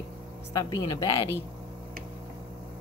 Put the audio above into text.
Stop being a baddie.